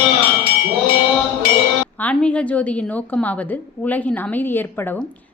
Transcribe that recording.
ஆன்மீக ஜோதியின் நோக்கமாவது உலகின் அமைதி ஏற்படவும்.